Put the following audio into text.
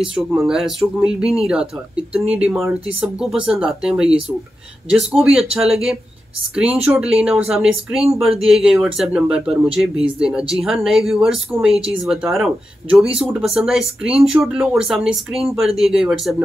Stock मंगाया, stock मिल भी नहीं रहा था, इतनी डिमांड थी, सबको पसंद आते हैं भाई ये सूट। जिसको भी अच्छा लगे स्क्रीनशॉट लेना और सामने स्क्रीन पर दिए गए व्हाट्सएप नंबर पर मुझे भेज देना। जी हाँ, नए व्यूअर्स को मैं ये चीज बता रहा हूँ, जो भी सूट पसंद आए स्क्रीनशॉट लो और सामने स्क्रीन पर दिए गए व्हाट्सएप।